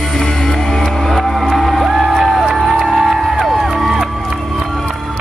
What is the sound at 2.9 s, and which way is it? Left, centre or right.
Music, right.